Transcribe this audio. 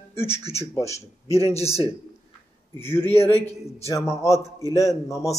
Üç küçük başlık. Birincisi, yürüyerek cemaat ile namaz.